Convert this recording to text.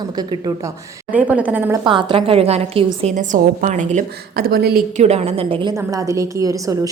നമുക്ക് കിട്ടും കേട്ടോ. അതേപോലെ തന്നെ നമ്മൾ പാത്രം കഴുകാനൊക്കെ യൂസ് ചെയ്യുന്ന സോപ്പാണെങ്കിലും അതുപോലെ ലിക്വിഡ് ആണെന്നുണ്ടെങ്കിലും നമ്മൾ അതിലേക്ക് ഈ ഒരു സൊല്യൂഷൻ.